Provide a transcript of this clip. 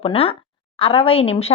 పునః 60 నిమిషాలు.